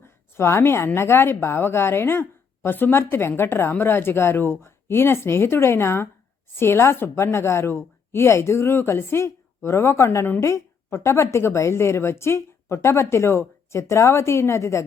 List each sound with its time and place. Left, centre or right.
0.3 s a woman's voice: left